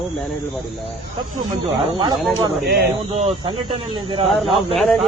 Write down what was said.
Manage ಮಾಡಿಲ್ಲ. ತಪ್ಪು ಮಂಜು, ಹಾಗ್ ಮಾಡಕ್ ಹೋಗ್ಬಾರ್ದು. ನೀವೊಂದು ಸಂಘಟನೆಯಲ್ಲಿ ಇದ್ದೀರಾ. ಸರ್, ನಾವು ಮ್ಯಾನೇಜ್.